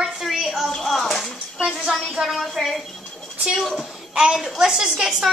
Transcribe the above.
Part 3 of Plants vs. Zombies Garden Warfare 2, and let's just get started.